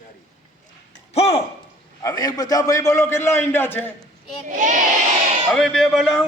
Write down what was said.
ફો. હવે બધા ભાઈ બોલો, કેટલા ઈંડા છે? હવે બે બનાવ.